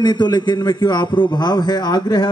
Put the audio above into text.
नहीं तो, लेकिन मैं कियो आपरो भाव है, आग्रह है।